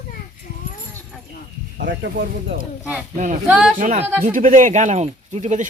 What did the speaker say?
আর একটা পর্ব দাও। না না না না, জুটি বেঁধে গান এখন, জুটি বেঁধে।